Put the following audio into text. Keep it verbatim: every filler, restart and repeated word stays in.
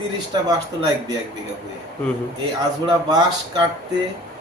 তিরিশটা বাঁশ তো লাগবে এক বিঘা ভুঁইয়ে। হুম হুম। এই আজোড়া বাঁশ কাটতে।